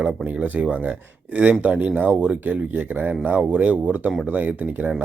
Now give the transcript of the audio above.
பணிகளை செய்வாங்க. இதையும் தாண்டி நான் ஒரு கேள்வி கேட்குறேன். நான் ஒரே ஒருத்தன் மட்டும் தான் ஏற்று நிற்கிறேன்.